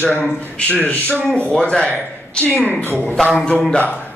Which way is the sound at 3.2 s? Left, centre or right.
Centre.